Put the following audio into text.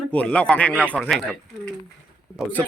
พู้น ลาวของแฮง ลาวของแฮงครับ เอาซุป